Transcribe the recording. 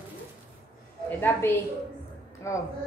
É da B. Ó.